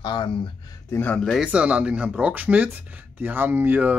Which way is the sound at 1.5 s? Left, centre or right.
Centre.